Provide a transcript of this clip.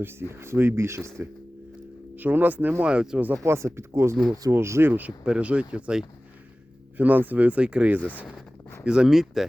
Всіх, в своїй більшості. Що у нас немає цього запасу підкожного цього жиру, щоб пережити оцей фінансовий цей кризис. І замітьте,